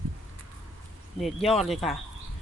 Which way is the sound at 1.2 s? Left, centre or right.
Centre.